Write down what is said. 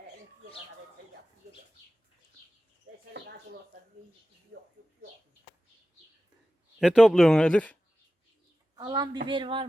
Ne topluyorsun Elif? Alan biber var.